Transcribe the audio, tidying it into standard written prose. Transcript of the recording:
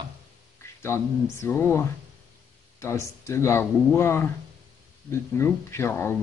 Standen so, dass De la Rua mit Nuptse.